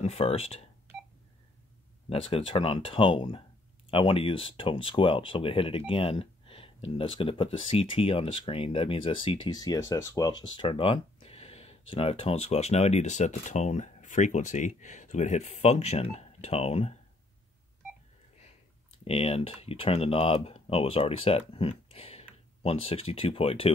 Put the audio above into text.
First, and that's going to turn on tone. I want to use tone squelch, so I'm going to hit it again, and that's going to put the CT on the screen. That means that CTCSS squelch is turned on. So now I have tone squelch. Now I need to set the tone frequency. So I'm going to hit function tone, and you turn the knob. Oh, it was already set. 162.2.